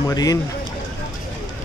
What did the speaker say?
Marine.